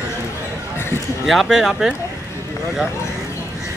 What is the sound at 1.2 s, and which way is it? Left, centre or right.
Speech, centre.